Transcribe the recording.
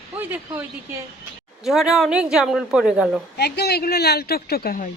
ওই দেখো ওইদিকে ঝড়ে অনেক জামরুল পড়ে গেল, একদম এগুলো লাল টকটকা হয়।